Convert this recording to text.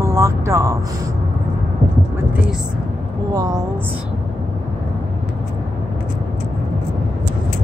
Blocked off with these walls.